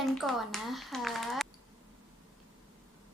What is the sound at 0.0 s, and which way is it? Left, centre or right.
Speech, centre.